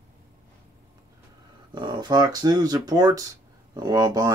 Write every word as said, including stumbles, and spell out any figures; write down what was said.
Uh, Fox News reports, while behind.